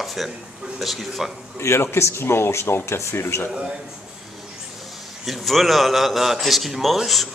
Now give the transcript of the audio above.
Faire. Qu'est-ce qu'il fait? Et alors, qu'est-ce qu'il mange dans le café, le Jacou? Il veut qu'est-ce qu'il mange?